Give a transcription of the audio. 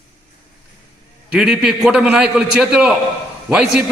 TDP కూటమి నాయకుల చేతిలో వైసీపీ.